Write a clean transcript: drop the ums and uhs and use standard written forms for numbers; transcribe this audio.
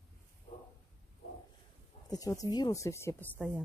Вот эти вот вирусы все постоянно.